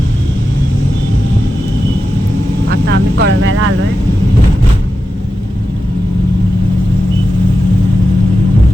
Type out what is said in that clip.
आता आम्ही कळव्याला आलोय.